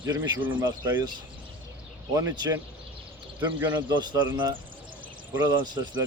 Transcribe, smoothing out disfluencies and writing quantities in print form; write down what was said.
Girmiş bulunmaktayız. Onun için tüm gönül dostlarına buradan sesleniyorum.